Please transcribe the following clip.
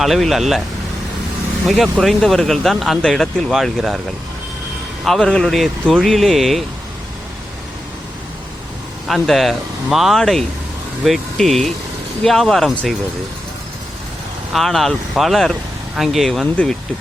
அளவில் அல்ல, மிக குறைந்தவர்கள்தான் அந்த இடத்தில் வாழ்கிறார்கள். அவர்களுடைய தொழிலே அந்த மாடை வெட்டி வியாபாரம் செய்வது. ஆனால் பலர் அங்கே வந்துவிட்டு.